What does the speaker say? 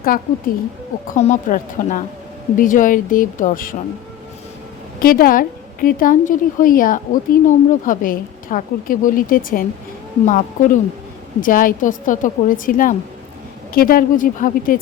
কাকুতি ও ক্ষমা প্রার্থনা, বিজয়ের দেব দর্শন। কেদার কৃতাঞ্জলি হইয়া অতি নম্রভাবে ঠাকুরকে বলিতেছেন, মাপ করুন, যা ইতস্তত করেছিলাম। কেদার বুঝি ভাবিতেছেন।